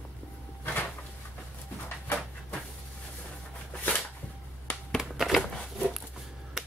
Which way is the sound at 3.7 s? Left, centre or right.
Left.